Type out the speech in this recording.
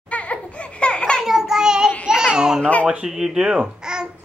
Oh no, what should you do?